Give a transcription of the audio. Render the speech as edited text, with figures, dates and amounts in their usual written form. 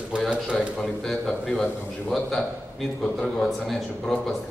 Pojača i kvaliteta privatnog života, nitko od trgovaca neće propasti.